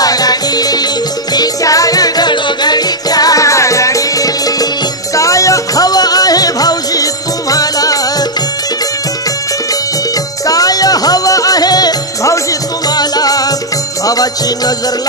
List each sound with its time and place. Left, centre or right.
0.0 s music: left
10.4 s music: left